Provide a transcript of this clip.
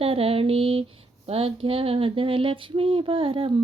ರಾಣಿ, ಭಾಗ್ಯದ ಲಕ್ಷ್ಮೀ ಬಾರಮ್ಮ.